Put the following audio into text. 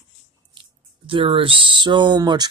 There is so much